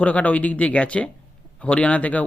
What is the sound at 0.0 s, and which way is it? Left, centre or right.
Speech, left.